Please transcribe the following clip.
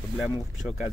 Problemów. Przy okazji.